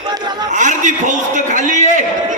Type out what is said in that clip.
अर्धी फौज तर खाली आहे.